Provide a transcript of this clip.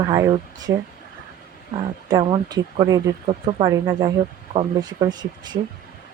High উঠছে। আর তেমন ঠিক করে এডিট করতেও পারি না, যাই হোক কম বেশি করে শিখছি।